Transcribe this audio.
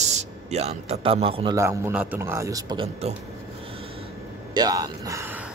Yan, tatama ko na lang muna ito ng ayos pag ganito. Yan.